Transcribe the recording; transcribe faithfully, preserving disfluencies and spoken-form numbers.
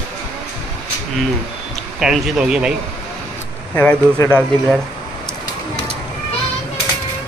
Crunchy तो होगी भाई। भाई दूसरे डाल दी ब्रेड।